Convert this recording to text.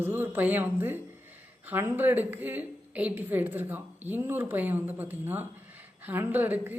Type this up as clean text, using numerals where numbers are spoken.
ஒரு பையன் வந்து 100க்கு 85 எடுத்திருக்கான். இன்னொரு பையன் வந்து பார்த்திங்கன்னா 100க்கு